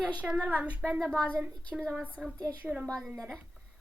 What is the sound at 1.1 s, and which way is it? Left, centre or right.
Speech, centre.